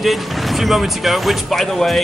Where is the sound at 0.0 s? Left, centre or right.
Centre.